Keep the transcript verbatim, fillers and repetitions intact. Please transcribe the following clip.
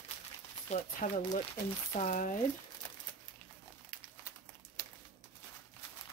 So let's have a look inside.